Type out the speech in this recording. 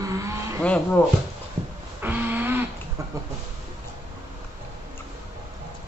Bro.